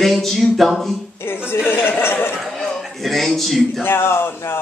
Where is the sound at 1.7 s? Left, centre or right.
Left.